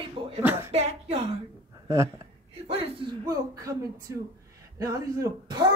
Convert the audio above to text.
People in my backyard. What is this world coming to? And all these little